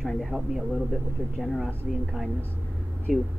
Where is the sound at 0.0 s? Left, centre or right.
Centre.